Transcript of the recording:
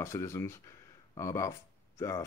citizens, about